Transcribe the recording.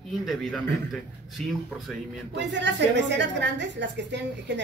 Indebidamente, sin procedimiento. ¿Pueden ser las cerveceras grandes las que estén generando?